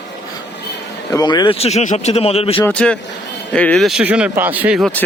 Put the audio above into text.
এবং রেল স্টেশনের সবচেয়ে মজার বিষয় হচ্ছে এই রেল স্টেশনের পাশেই হচ্ছে।